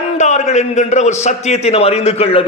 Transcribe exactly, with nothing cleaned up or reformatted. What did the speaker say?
கண்டார்கள் என்கின்ற ஒரு சத்தியத்தை நாம் அறிந்து கொள்ள.